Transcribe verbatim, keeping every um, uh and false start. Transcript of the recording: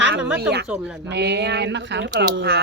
มันมาต้มส้มนั่น แม่นมะขามเกลือ